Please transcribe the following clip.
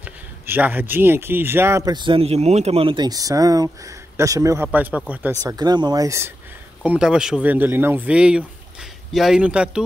Jardim aqui já precisando de muita manutenção. Já chamei o rapaz para cortar essa grama, mas como tava chovendo ele não veio. E aí não tá tudo.